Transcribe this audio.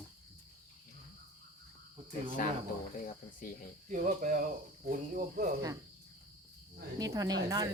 สามตัวเลยครับเป็นสี่ให้ ที่ว่าไปเอาปูนอยู่อำเภอ ค่ะ มีเท่านี้เนาะ